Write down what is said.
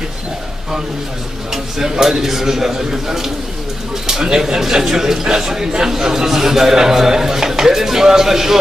Haydi bismillah. Bismillahirrahmanirrahim. Benim duamda şu.